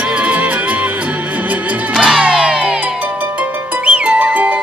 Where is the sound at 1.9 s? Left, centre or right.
Centre.